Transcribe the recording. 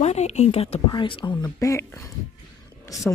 Why they ain't got the price on the back?